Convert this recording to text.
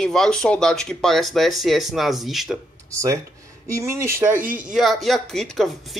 Tem vários soldados que parecem da SS nazista, certo? E ministério e a crítica.